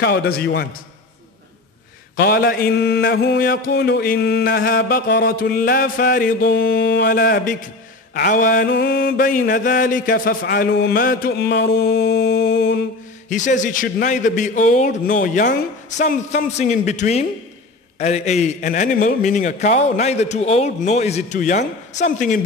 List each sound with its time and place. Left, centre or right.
0.0 s mantra: left
2.1 s mantra: left
13.3 s a man's voice: left